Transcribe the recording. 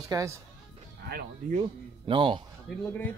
Guys? I don't. Do you? No. Need to look at anything?